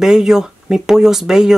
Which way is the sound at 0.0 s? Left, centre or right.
Centre.